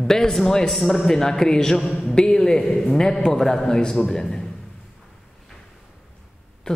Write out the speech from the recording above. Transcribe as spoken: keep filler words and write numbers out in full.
Bez moje smrti na križu bili nepovratno izgubljeni. To.